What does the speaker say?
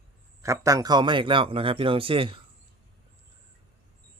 ครับตั้งเข้ามาอีกแล้วนะครับ พี่น้องซี่